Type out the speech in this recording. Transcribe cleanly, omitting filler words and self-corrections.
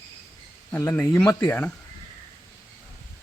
നല്ല നെയ്മത്തിയാണ്.